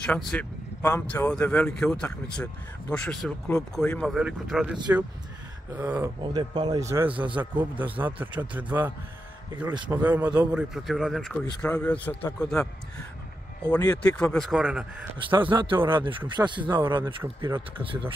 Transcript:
Piroćanci pamte ovde velike utakmice. Došli su u klub koji ima veliku tradiciju. Ovde je pala i Zvezda za kup, da znate, 4-2. Igrali smo veoma dobro i protiv Radničkog iz Kragujevca, tako da ovo nije tikva bez korena. A šta znate o Radničkom? Šta si znao o Radničkom Pirotu kad si došao?